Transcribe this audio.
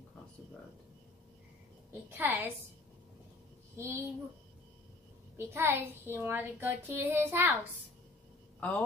Cross the road? Because he wanted to go to his house. Oh.